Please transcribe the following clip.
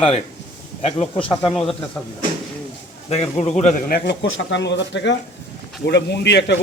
1,57,000 টাকা ছাড় দিলাম। দেখেন গোটা গোটা দেখেন, 1,57,000 টাকা গোটা মুন্ডি একটা।